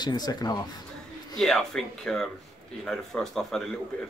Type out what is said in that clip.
In the second half. Yeah, I think you know, the first half had a little bit of